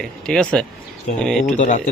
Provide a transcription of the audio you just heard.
ঠিক আছে, আমি একটু।